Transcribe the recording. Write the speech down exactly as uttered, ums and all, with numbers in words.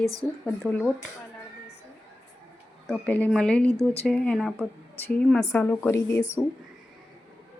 દઈશું બધો લોટ. તો પેલીમાં લઈ લીધો છે, એના પછી મસાલો કરી દઈશું.